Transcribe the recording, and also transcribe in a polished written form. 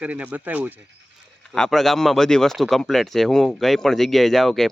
કરીને બતાવ્યું છે. આપણા ગામમાં બધી વસ્તુ કમ્પ્લીટ છે. હું કઈ પણ જગ્યાએ જાઉં કે.